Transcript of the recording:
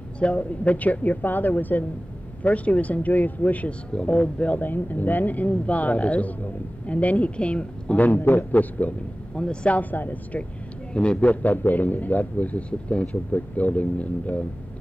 So, but your father was in, first he was in Julius Wish's old building, and then in Vada's, old building. And then he came And then built this building. On the south side of the street. And they built that building. That was a substantial brick building, and